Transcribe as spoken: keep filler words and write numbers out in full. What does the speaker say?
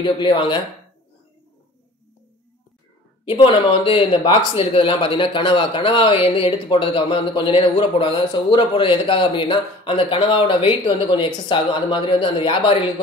வீடியோக்குள்ளேயே வாங்க. இப்போ நம்ம வந்து இந்த பாக்ஸில் இருக்கிறதெல்லாம் பார்த்தீங்கன்னா கனவா கனவாவை வந்து எடுத்து போட்டதுக்கு அப்புறமா வந்து கொஞ்சம் நேரம் ஊற போடுவாங்க. ஸோ ஊற போடுறது எதுக்காக அப்படின்னா அந்த கனவாவோட வெயிட் வந்து கொஞ்சம் எக்ஸஸ் ஆகும். அது மாதிரி வந்து அந்த வியாபாரிகளுக்கு.